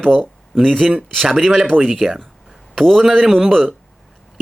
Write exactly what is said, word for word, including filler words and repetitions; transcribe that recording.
ഇപ്പോൾ നിധിൻ ശബരിമല പോയിരിക്കുകയാണ്. പോകുന്നതിന് മുമ്പ്.